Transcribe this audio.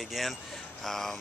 Again.